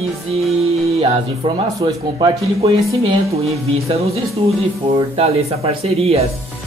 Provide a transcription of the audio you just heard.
As informações, compartilhe conhecimento, invista nos estudos e fortaleça parcerias.